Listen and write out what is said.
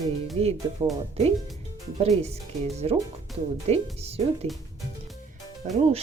Від води, бризки з рук туди-сюди.